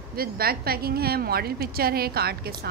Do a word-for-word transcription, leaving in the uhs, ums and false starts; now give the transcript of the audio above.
With bag packing है, model picture है card के साथ।